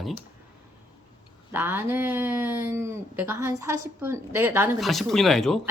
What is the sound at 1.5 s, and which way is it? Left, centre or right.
Speech, centre.